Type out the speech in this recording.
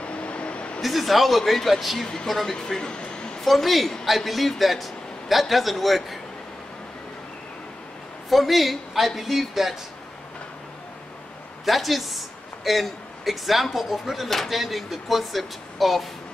This is how we're going to achieve economic freedom. For me, I believe that that doesn't work. For me, I believe that that is an example of not understanding the concept of